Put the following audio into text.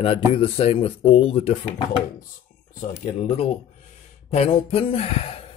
And I do the same with all the different holes. So I get a little panel pin.